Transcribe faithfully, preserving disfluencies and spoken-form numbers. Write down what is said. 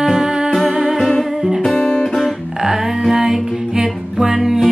I like it when you.